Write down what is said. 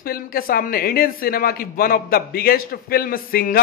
Film के सामने Indian cinema की one of the biggest film Singham.